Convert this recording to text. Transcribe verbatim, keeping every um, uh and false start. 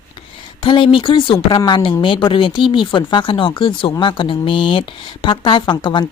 ทะเลมีคลื่นสูงประมาณ หนึ่ง เมตร บริเวณที่มีฝนฟ้าคะนองคลื่นสูงมากกว่า หนึ่ง เมตร ภาคใต้ฝั่งตะวัน